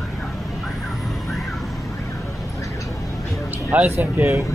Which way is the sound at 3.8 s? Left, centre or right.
Right.